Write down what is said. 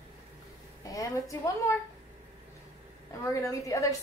And let's do one more. And we're going to leave the other